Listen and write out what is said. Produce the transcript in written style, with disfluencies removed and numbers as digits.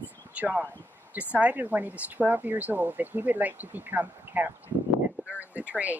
John, decided when he was 12 years old that he would like to become a captain and learn the trade.